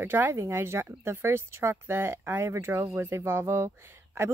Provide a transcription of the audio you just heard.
Driving, the first truck that I ever drove was a Volvo. I